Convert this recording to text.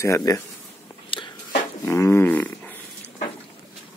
Sehat ya.